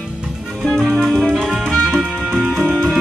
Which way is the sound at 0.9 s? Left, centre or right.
Centre.